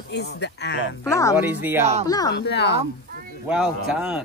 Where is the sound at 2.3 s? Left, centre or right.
Left.